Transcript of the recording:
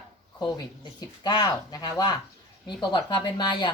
โควิด -19 นะคะว่ามีประวัติความเป็นมาอย่าง